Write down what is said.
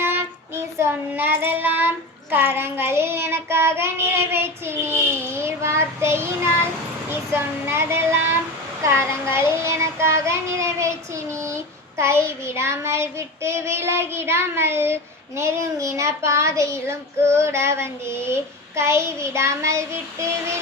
நீ சொன்னதெல்லாம் கரங்களில் எனக்காக நிறைவேற்றினீர். வார்த்தையினால் நீ சொன்னதெல்லாம் கரங்களில் எனக்காக நிறைவேற்றினீர். கைவிடாமல் விட்டு விலகிடாமல் நெருங்கின பாதையிலும் கூட வந்தீர். கைவிடாமல் விட்டு.